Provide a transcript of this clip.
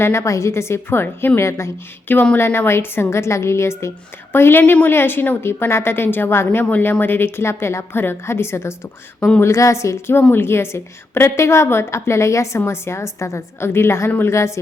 मुलांना पाहिजे तसे फळ हे मिळत नाही किंवा मुलांना वाईट संगत लागलेली असते. पहिल्यांदा मुले अशी नव्हती, पण आता त्यांच्या वागण्या बोलण्यामध्ये देखील आपल्याला फरक हा दिसत असतो. मग मुलगा असेल किंवा मुलगी असेल, प्रत्येकाबाबत आपल्याला या समस्या असतातच. अगदी लहान मुलगा असेल.